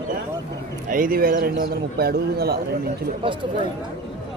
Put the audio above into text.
5230 అడుగుల 2 ఇంచులు. First prize.